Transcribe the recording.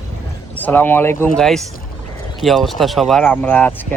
আসসালামু আলাইকুম গাইস, কি অবস্থা সবার? আমরা আজকে